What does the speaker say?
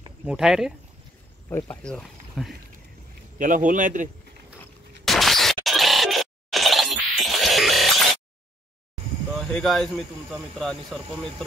मोठा आहे रे. होय पाहिजे. याला होल नाहीत रे. तर हे गायज, मी तुमचा मित्र आणि सर्पमित्र.